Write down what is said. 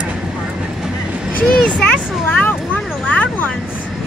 Jeez, that's loud, one of the loud ones.